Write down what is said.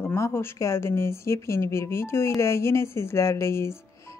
Kanalıma hoş geldiniz. Yepyeni bir video ile yine sizlerleyiz.